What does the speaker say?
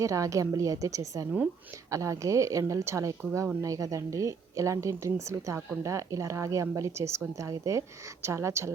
రాగి అంబలి అయితే చేశాను. అలాగే ఎండలు చాలా ఎక్కువగా ఉన్నాయి కదండి, ఎలాంటి డ్రింక్స్లు తాగకుండా ఇలా రాగి అంబలి చేసుకొని తాగితే చాలా చల్ల.